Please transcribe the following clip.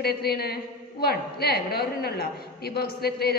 ഇവിടെ എത്രയാണ്? 1 അല്ലേ? ഇവിടെ ഒരെണ്ണമുള്ള. ഈ ബോക്സിൽ എത്ര?